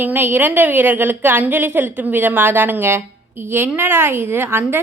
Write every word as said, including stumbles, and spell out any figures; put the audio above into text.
இறந்த வீரர்களுக்கு அஞ்சலி செலுத்தும் விதமாக தானுங்க. என்னடா இது அந்த.